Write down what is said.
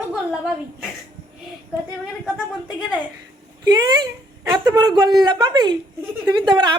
গোল্লা ভাবি কথা বলতে গেলে। কি এত বড় গোল্লা পাবি তুমি তো আমার।